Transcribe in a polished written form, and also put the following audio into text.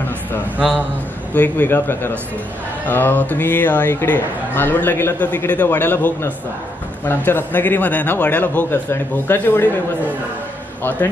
असतं. तो एक वेगळा प्रकार असतो. तुम्ही इकडे मालवणला गेलात तर तिकडे त्या वड्याला भोक नसतं, पण आमच्या रत्नागिरीमध्ये आहे ना वड्याला भोक असतं आणि भोकाचे वडे फेमस असतात.